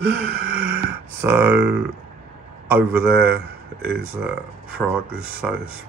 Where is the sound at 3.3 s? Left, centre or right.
Right.